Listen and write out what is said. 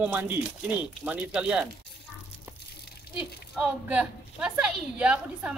Mau mandi, sini mandi sekalian. Ih, ogah. Masa iya aku disamain